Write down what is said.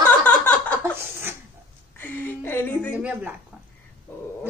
Anything. Give me a black one. Oh.